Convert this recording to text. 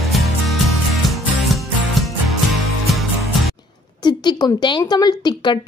தித்திக்கும் தேன் தமிழ் திக்கட்டும்.